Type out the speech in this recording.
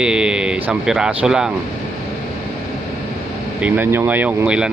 Isang piraso lang. Tingnan nyo ngayon kung ilan.